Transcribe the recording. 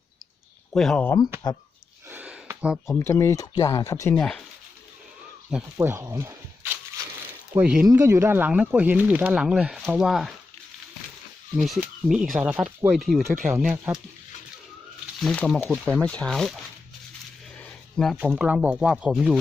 กล้วยหอมครับ ครับผมจะมีทุกอย่างครับที่เนี่ย นะครับกล้วยหอม กล้วยหินก็อยู่ด้านหลังนะกล้วยหินอยู่ด้านหลังเลย เพราะว่า มีอีกสารพัดกล้วยที่อยู่แถวๆเนี่ยครับ นี่ก็มาขุดไปเมื่อเช้า นะผมกำลังบอกว่าผมอยู่